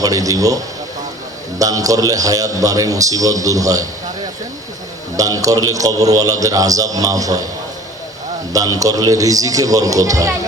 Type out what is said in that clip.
বাড়ি দিব। দান করলে হায়াত বাড়ে, মুসিবত দূর হয়। দান করলে কবরওয়ালাদের আযাব মাফ হয়। দান করলে রিজিকে বরকত হয়।